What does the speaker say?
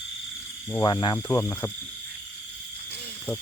เมื่อวานน้ำท่วมนะครับ ก็